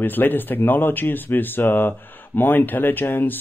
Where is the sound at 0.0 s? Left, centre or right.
Left.